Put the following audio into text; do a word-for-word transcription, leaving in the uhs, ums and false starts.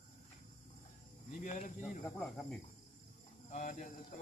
Ini biar dalam sini dulu. Dah keluar kami. Ah, dia letak.